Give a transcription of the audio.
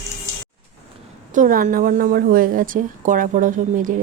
তো রান্না বান্না আমার হয়ে গেছে, কড়া ফড়া সব মেজে।